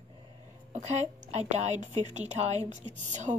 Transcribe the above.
Okay? I died 50 times. It's so